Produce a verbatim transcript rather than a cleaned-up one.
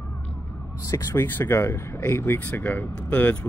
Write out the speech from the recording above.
Six weeks ago, eight weeks ago, the birds were